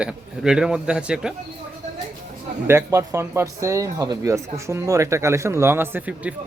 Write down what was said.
দেখেন, রেডের মধ্যে দেখাচ্ছি একটা, back part front part same হবে ভিউয়ার্স। খুব সুন্দর একটা কালেকশন, লং আছে 50।